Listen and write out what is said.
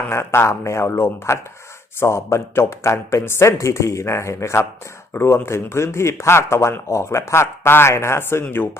นะตามแนวลมพัดสอบบรรจบกันเป็นเส้นถี่ๆนะเห็นไหมครับ รวมถึงพื้นที่ภาคตะวันออกและภาคใต้นะฮะซึ่งอยู่